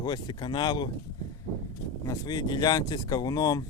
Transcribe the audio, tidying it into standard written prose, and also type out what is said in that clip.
Гості каналу на своїй ділянці з кавуном.